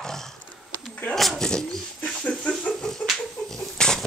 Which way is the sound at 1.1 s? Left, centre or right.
Centre.